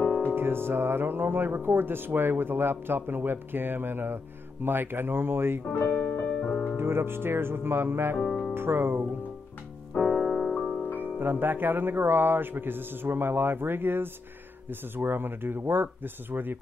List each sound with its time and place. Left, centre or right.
0.3 s speech: right
5.7 s speech: left
6.4 s music: centre
6.8 s speech: right
8.2 s music: centre
8.5 s speech: right
9.9 s music: centre
11.0 s speech: right